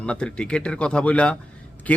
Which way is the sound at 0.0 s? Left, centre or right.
Centre.